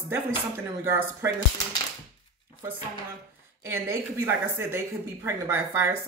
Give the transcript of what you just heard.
Definitely something in regards to pregnancy for someone. And they could be, like I said, they could be pregnant by a fire sign.